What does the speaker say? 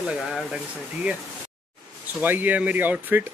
लगाया ढंग से, ठीक है। सो भाई ये है मेरी आउटफिट।